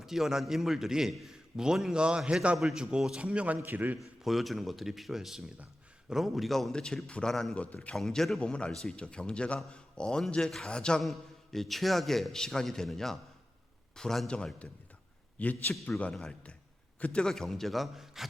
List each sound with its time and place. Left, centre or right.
0.0 s a man's voice: centre
3.2 s a man's voice: centre
4.2 s a man's voice: centre
7.5 s a man's voice: left
7.9 s a man's voice: centre
8.4 s speech: centre
11.0 s a man's voice: centre